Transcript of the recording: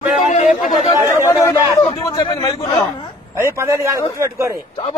అది పద్ధతి కాదు, గుర్తుపెట్టుకోరి.